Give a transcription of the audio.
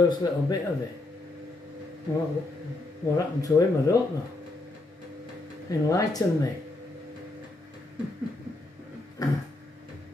First little bit of it. What happened to him, I don't know. Enlighten me.